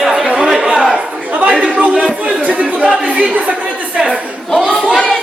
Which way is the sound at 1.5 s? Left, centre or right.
Centre.